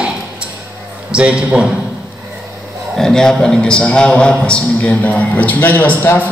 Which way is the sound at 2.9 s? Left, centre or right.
Centre.